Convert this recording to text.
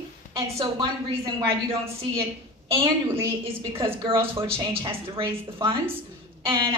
And so one reason why you don't see it annually is because Girls for a Change has to raise the funds. And